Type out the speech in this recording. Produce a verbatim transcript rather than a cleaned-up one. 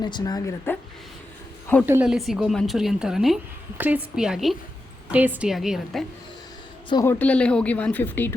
ಚೆನ್ನಾಗಿರುತ್ತೆ. ಹೋಟೆಲಲ್ಲಿ ಸಿಗೋ ಮಂಚೂರಿಯನ್ ಥರನೇ ಕ್ರಿಸ್ಪಿಯಾಗಿ, ಟೇಸ್ಟಿಯಾಗಿ ಇರುತ್ತೆ. ಸೊ ಹೋಟೆಲಲ್ಲೇ ಹೋಗಿ ಒನ್ ಫಿಫ್ಟಿ.